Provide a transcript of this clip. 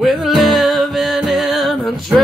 We're living in a